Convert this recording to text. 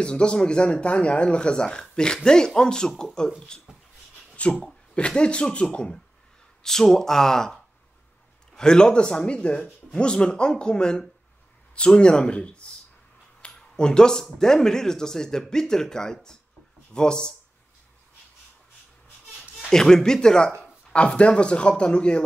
און דאס האבן מיר געזען אין תניא א ענליכע זאך, בכדי צוצוקומען צו א הולדת המידה מוז מען אנקומען צו ענין המרירות. און דאס, דעם מרירות, דאס הייסט די ביטערקייט וואס איך בין ביטער אויף דעם וואס איך האב תענוגי.